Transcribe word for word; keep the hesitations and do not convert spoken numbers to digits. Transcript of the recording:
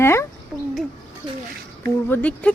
হ্যাঁ, পূর্ব দিক থেকে।